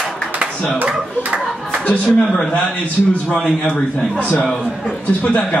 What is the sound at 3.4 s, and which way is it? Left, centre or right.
Speech, centre.